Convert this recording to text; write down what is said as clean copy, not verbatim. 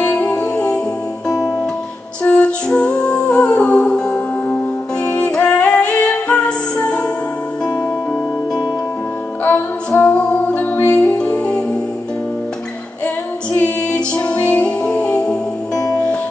To truly hate myself, unfold me and teach me.